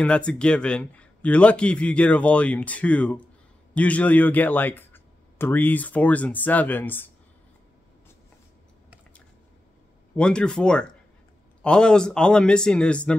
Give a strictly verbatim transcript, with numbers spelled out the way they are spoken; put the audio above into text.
And that's a given. You're lucky if you get a volume two. Usually you'll get like threes, fours, and sevens. One through four. All I was, all I'm missing is number.